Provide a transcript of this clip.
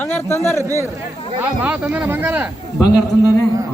ಬಂಗಾರ ತಂದಾರೆ. ಬಂಗಾರ ತಂದಾರೆ.